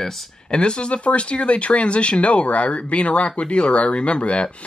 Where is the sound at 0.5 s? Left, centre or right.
Left.